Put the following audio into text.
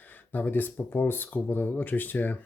Nawet jest po polsku, bo to oczywiście.